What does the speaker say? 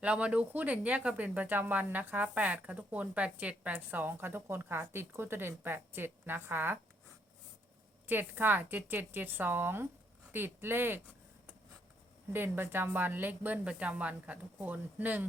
เรามาดูคู่เด่นแยกกับเด่นประจำวันนะคะ8ค่ะทุกคน 8 7 8 2ค่ะทุกคนค่ะ ติดคู่ตัวเด่น 8 7 นะคะ 7 ค่ะ 7 7 7 2 ติดเลข เด่นประจำวันเลขเบิ้ลประจำวันค่ะทุกคน 1